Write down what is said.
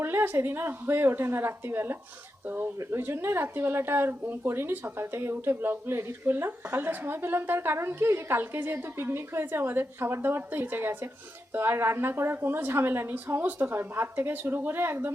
করলে আর সেদিন আর হয়ে ওঠে না রাত্রিবেলা। তো ওই জন্যই রাত্রিবেলাটা আর করিনি, সকাল থেকে উঠে ব্লগগুলো এডিট করলাম। সকালটা সময় পেলাম তার কারণ কি, যে কালকে যেহেতু পিকনিক হয়েছে আমাদের, খাবার দাবার তো বেঁচে গেছে, তো আর রান্না করার কোনো ঝামেলা নেই। সমস্ত খাবার ভাত থেকে শুরু করে একদম।